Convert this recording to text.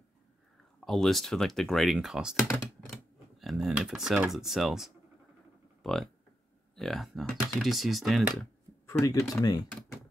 I'll list for like the grading cost, and then if it sells, it sells. But yeah, no, CGC standards are pretty good to me.